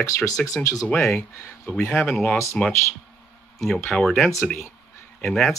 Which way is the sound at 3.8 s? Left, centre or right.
Centre.